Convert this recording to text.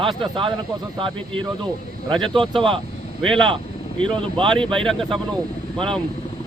రాష్ట్ర సాధన కోసం స్థాపించి ఈరోజు రజతోత్సవ వేళ ఈరోజు భారీ బహిరంగ సభను మనం